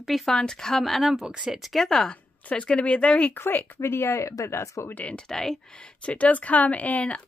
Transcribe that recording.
It'd be fun to come and unbox it together. So it's going to be a very quick video, but that's what we're doing today. So it does come in